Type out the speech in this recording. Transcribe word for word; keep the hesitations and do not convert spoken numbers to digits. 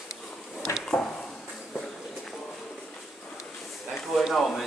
来，各位，那我们。